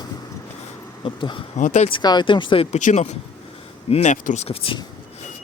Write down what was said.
Тобто готель цікавий тим, що це відпочинок не в Трускавці.